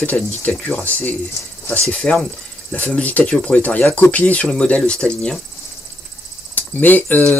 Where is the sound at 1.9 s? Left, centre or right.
Centre.